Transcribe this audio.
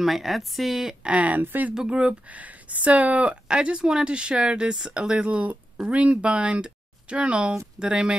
My Etsy and Facebook group. So I just wanted to share this little ring bind journal that I made.